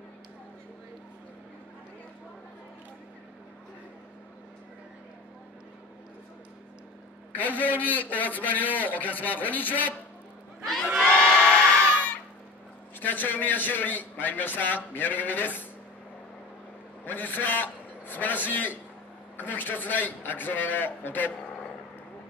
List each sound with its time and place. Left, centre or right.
7.3 s a man's voice: left
10.6 s crowd: centre
11.1 s music: left
13.0 s a man's voice: left
17.0 s a man's voice: left